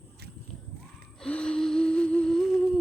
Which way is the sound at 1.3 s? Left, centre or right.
Centre.